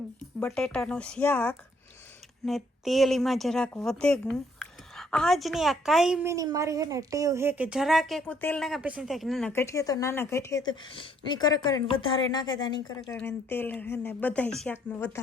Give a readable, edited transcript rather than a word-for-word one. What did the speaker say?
બટેટાનું શાક ને તેલ એમાં જરાક વધે ગયું. આજની આ કાયમીની મારી હે ને ટેવ હે કે જરાક એક હું તેલ નાખે પછી થાય કે ના ના ઘટીએ તો, ના ના ઘટીએ તો, એ કરે કરીને વધારે નાખે તો, એ કરે કરીને તેલ હે ને બધાય શાકમાં વધારે.